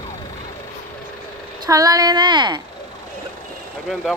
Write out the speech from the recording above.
잘 날리네.